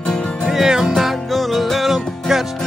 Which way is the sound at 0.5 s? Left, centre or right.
Centre.